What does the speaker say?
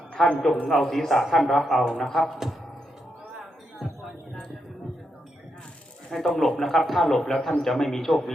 ท่านจงเอาศีรษะท่านรับเอานะครับ ไม่ต้องหลบนะครับ ถ้าหลบแล้วท่านจะไม่มีโชค